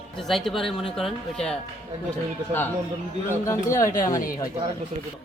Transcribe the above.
যাইতে পারে মনে করেন ওইটা, হ্যাঁ, অনুদান দিয়ে ওইটা মানে হইতে পারে।